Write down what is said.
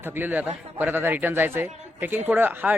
थकलेलो आहे आता, परत आता रिटर्न जायचं आहे. ट्रेकिंग थोडं हार्ड.